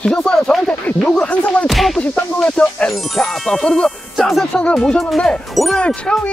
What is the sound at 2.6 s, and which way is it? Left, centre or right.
Speech, left.